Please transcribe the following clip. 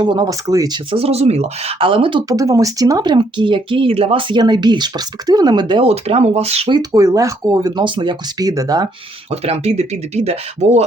Воно вас кличе, це зрозуміло. Але ми тут подивимось ті напрямки, які для вас є найбільш перспективними, де от прямо у вас швидко і легко відносно якось піде. Да? От прям піде, піде, піде. Бо